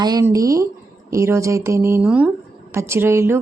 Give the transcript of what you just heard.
Hi అండి, ఈరోజైతే నేను పచ్చి రొయ్యలు.